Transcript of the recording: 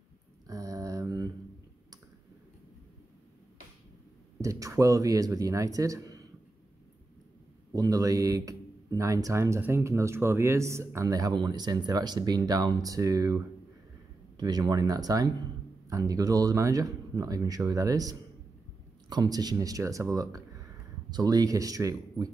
Did 12 years with United. Won the league 9 times, I think, in those 12 years, and they haven't won it since. They've actually been down to Division 1 in that time. Andy Goodall as manager. I'm not even sure who that is. Competition history, let's have a look. So league history, we